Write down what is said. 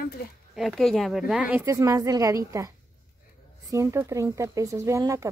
Amplia. Aquella, ¿verdad? Esta es más delgadita. 130 pesos. Vean la